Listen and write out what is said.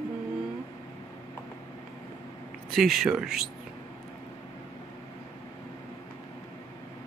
T-shirts.